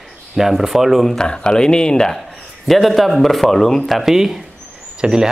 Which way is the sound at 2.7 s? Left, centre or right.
Centre.